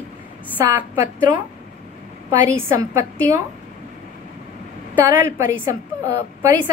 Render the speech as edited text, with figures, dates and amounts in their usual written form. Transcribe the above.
साख पत्रों, परिसंपत्तियों, तरल।